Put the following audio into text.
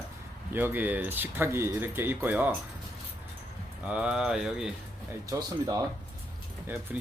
여기 식탁이 이렇게 있고요. 아, 여기 좋습니다. 예, 분위기.